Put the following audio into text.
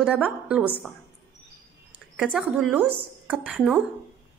دابا الوصفة، كتاخذوا اللوز كطحنوه.